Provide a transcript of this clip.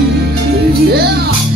Yeah.